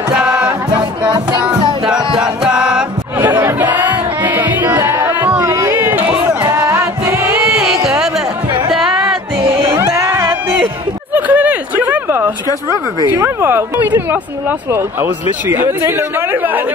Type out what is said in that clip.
Da, da, da, da, da, da. Look who it is. Do you remember? Do you guys remember me? Do you remember? What were you doing last in the last vlog? I was literally You were doing the running man.